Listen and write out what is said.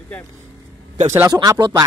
Gak bisa langsung upload, Pak.